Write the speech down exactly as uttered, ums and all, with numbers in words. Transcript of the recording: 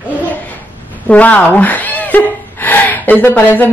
Wow. Este parece